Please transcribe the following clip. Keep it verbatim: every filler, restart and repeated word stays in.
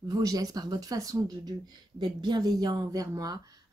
vos gestes, par votre façon de, de, d'être bienveillant envers moi.